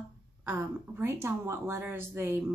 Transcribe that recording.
Write down what letters they